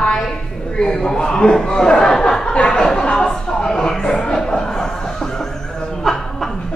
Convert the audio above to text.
Through back of house hallways.